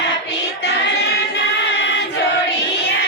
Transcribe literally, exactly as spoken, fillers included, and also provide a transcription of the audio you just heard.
પિત્તળના જોડિયા.